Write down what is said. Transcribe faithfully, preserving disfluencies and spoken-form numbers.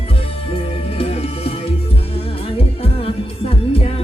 เมื่อไกลสายตาสัญญา